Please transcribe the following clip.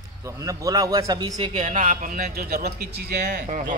तो हमने बोला हुआ है सभी से कि है ना, आप हमने जो ज़रूरत की चीज़ें हैं जो।